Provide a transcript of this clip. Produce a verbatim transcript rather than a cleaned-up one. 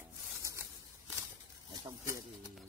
Ở trong kia thì.